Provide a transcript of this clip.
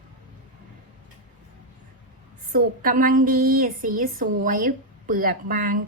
สุกกำลังดี สีสวย เปลือกบาง